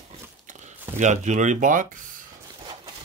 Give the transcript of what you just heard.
I got a jewelry box.